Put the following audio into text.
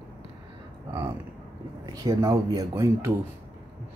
Here now we are going to